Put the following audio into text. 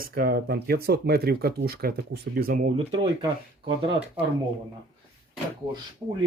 Там 500 метрів катушка, таку собі замовлю, тройка, квадрат армована. Також шпулі.